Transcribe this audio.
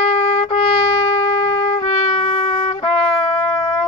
(no speech)